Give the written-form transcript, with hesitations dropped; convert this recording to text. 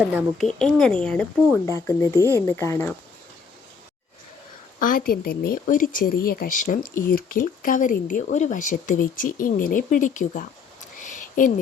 നമുക്ക് എങ്ങനെയാണ് പൂ ഉണ്ടാക്കുന്നത് എന്ന് കാണാം. ആദ്യം തന്നെ ഒരു ചെറിയ കഷ്ണം ഈർക്കിൽ കവറിന്റെ ഒരു വശത്ത് വെച്ച് ഇങ്ങനെ പിടിക്കുക.